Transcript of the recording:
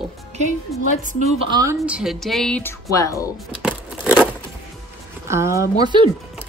Okay, let's move on to day 12. More food.